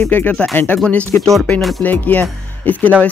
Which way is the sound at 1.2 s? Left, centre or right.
Centre.